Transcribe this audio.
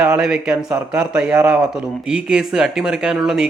ആളെ വെക്കാൻ സർക്കാർ തയ്യാറാവാത്തതും ഈ കേസ് അട്ടിമറിക്കാനുള്ള.